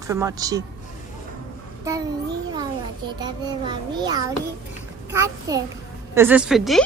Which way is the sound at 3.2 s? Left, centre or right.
Centre.